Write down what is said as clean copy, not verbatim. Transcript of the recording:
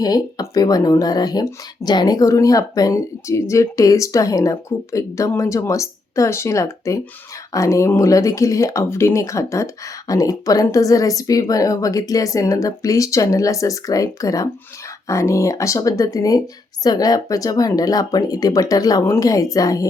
हे आप्पे बनवणार आहे, जेणेकरून ह्या आप्प्यांची जे टेस्ट आहे ना खूप एकदम म्हणजे मस्त अशी लागते आणि मुलं देखील हे आवडीने खातात. आणि इथपर्यंत जर रेसिपी बघितली असेल ना तर प्लीज चॅनलला सबस्क्राईब करा. आणि अशा पद्धतीने सगळ्या आप्याच्या भांड्याला आपण इथे बटर लावून घ्यायचं आहे.